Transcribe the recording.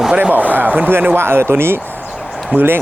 ผมก็ได้บอกเพื่อนๆด้วยว่าเออตัวนี้ มือเร่ง